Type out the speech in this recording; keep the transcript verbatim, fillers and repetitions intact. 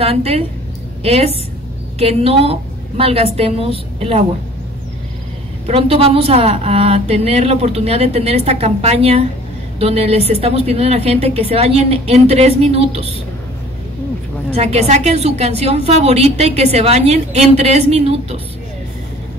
Importante es que no malgastemos el agua. Pronto vamos a, a tener la oportunidad de tener esta campaña donde les estamos pidiendo a la gente que se bañen en tres minutos. O sea, que saquen su canción favorita y que se bañen en tres minutos.